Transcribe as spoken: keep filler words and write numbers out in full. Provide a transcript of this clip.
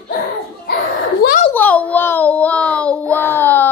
Whoa, whoa, whoa, whoa, whoa.